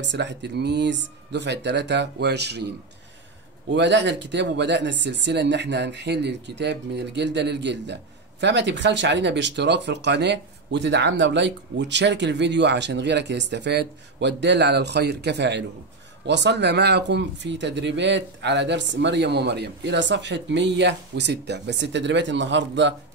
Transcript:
سلاح التلميذ دفعة 23. وبدأنا الكتاب وبدأنا السلسلة إن إحنا هنحل الكتاب من الجلدة للجلدة. فما تبخلش علينا باشتراك في القناة وتدعمنا بلايك وتشارك الفيديو عشان غيرك يستفاد، والدال على الخير كفاعله. وصلنا معكم في تدريبات على درس مريم ومريم إلى صفحة 106، بس التدريبات النهاردة.